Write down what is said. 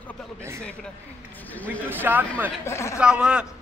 Atropela o beat sempre, né? Muito chave, mano. O Cauã.